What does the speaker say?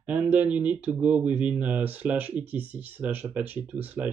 And then you need to go within slash etc slash apache2 slash